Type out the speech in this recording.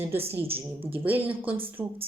Дослідження будівельних конструкцій.